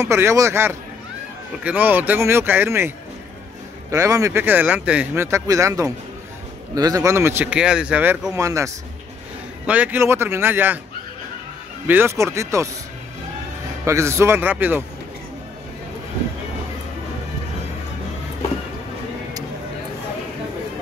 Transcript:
Pero ya voy a dejar, porque no, tengo miedo caerme. Pero ahí va mi peque adelante, me está cuidando. De vez en cuando me chequea, dice, a ver cómo andas. No, ya aquí lo voy a terminar ya. Videos cortitos, para que se suban rápido.